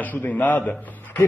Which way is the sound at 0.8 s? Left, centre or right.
Left.